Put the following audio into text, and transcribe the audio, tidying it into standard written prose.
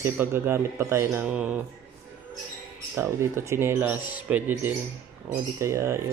Kasi pag gagamit pa tayo ng tao dito, tsinelas, pwede din. O di kaya.